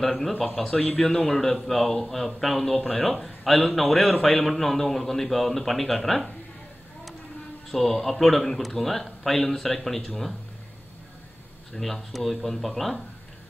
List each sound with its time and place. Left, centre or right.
0.0 s a man's voice: centre
7.7 s a man's voice: centre
11.7 s a man's voice: centre